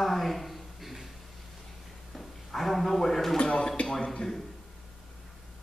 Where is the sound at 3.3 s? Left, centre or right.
Left.